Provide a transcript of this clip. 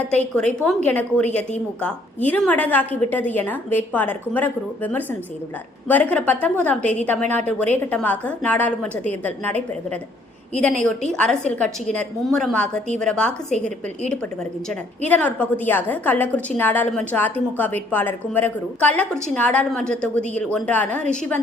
குறைப்போம் என கூறிய திமுக இரு மடங்காக்கிவிட்டது என வேட்பாளர் குமரகுரு விமர்சனம் செய்துள்ளார். வருகிற 19ஆம் தேதி தமிழ்நாட்டில் ஒரே கட்டமாக நாடாளுமன்ற தேர்தல் நடைபெறுகிறது. இதனையொட்டி அரசியல் கட்சியினர் மும்முரமாக தீவிர வாக்கு சேகரிப்பில் ஈடுபட்டு வருகின்றனர். இதன் ஒரு பகுதியாக கள்ளக்குறிச்சி நாடாளுமன்ற அதிமுக வேட்பாளர் குமரகுரு கள்ளக்குறிச்சி நாடாளுமன்ற தொகுதியில் ஒன்றான ரிஷிவந்தியம்.